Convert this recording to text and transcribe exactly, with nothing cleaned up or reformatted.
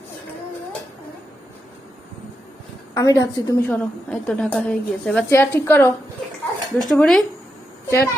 আমি ঢাকছি, তুমি সরো। এই তো ঢাকা হয়ে গিয়েছে। এবার চেয়ার ঠিক করো দুষ্টু বুড়ি, চেয়ার।